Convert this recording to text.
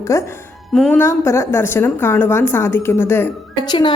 മൂന്നാം പിറ ദർശനം കാണുവാൻ സാധിക്കുന്നത്. ദക്ഷിണ.